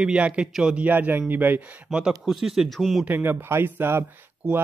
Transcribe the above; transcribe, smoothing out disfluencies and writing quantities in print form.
भी आंखें चौधिया जाएंगी भाई, मतलब खुशी से झूम उठेंगे भाई साहब।